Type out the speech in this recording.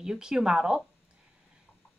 UQ model.